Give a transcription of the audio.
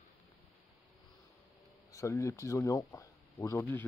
Salut les petits oignons. Aujourd'hui, je